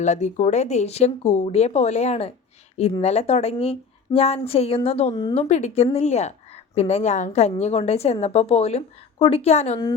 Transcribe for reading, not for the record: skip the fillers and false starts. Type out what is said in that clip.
ഉള്ളതിൽ കൂടെ ദേഷ്യം കൂടിയ പോലെയാണ്. ഇന്നലെ തുടങ്ങി ഞാൻ ചെയ്യുന്നതൊന്നും പിടിക്കുന്നില്ല. പിന്നെ ഞാൻ കഞ്ഞി കൊണ്ട് ചെന്നപ്പോൾ പോലും കുടിക്കാനൊന്നും.